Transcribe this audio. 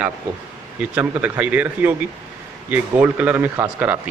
आपको ये चमक दिखाई दे रही होगी, ये गोल्ड कलर में खासकर आती।